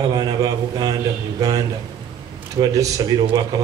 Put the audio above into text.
Abaana ba Buganda mu Uganda tubadde tusabira Obwakabaka.